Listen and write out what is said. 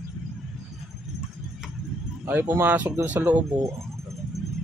Ayaw pumasok dun sa loob oh.